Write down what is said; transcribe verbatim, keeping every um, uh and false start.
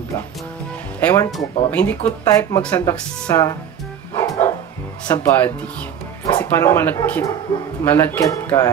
Ewan ko pa. Hindi ko type mag-sunblock sa sa body. Kasi parang malagkit. Malagkit ka.